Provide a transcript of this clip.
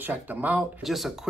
Check them out. Just a quick